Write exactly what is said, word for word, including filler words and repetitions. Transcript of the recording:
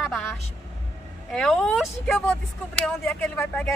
Baixo. É hoje que eu vou descobrir onde é que ele vai pegar.